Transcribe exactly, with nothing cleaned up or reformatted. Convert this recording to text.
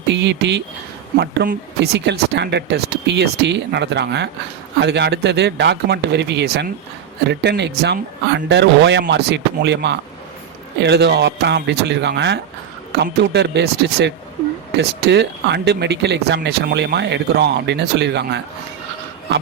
PET மற்றும் physical standard test, B S T நடத்துகிறாங்க. அதுக்கு அடுத்தது document verification, written exam under O M R sheet மூலியமாக எழுத வைப்பேன் அப்படின்னு சொல்லியிருக்காங்க. Computer based set test and medical examination மூலியமாக எடுக்கிறோம் அப்படின்னு சொல்லியிருக்காங்க.